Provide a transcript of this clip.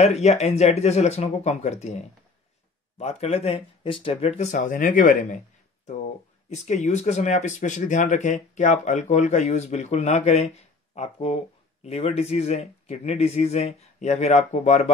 डर या एंजाइटी जैसे लक्षणों को कम करती है। बात कर लेते हैं इस टेबलेट के सावधानियों के बारे में। तो इसके यूज़ के समय आप स्पेशली ध्यान रखें कि आप अल्कोहल का यूज़ बिल्कुल ना करें। आपको लीवर डिसीज़ है, किडनी डिसीज़ है, या फिर आपको बार बार।